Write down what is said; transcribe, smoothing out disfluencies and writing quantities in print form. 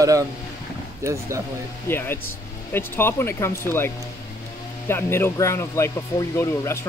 But this is definitely... Yeah, it's top when it comes to like that middle ground of like before you go to a restaurant.